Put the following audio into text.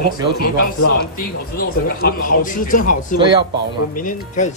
流体化。刚吃完第一口吃肉，整个好吃，真好吃。所以要薄嘛。我明天开始。